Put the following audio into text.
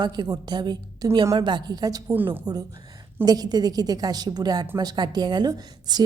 আমাকে করতে হবে, তুমি আমার বাকি কাজ পূর্ণ করো। দেখিতে দেখিতে কাশীপুরে 8 মাস কাটিয়া গেল। শ্রী।